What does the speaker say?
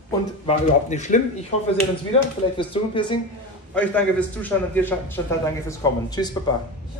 Und war überhaupt nicht schlimm. Ich hoffe, wir sehen uns wieder. Vielleicht fürs Zungenpiercing. Euch danke fürs Zuschauen und dir, Chantal, danke fürs Kommen. Tschüss, Baba.